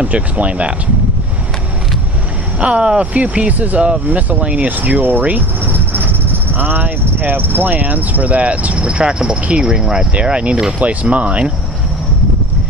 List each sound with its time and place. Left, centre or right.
0.0 s speech: right
2.6 s speech: right